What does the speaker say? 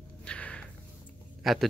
At the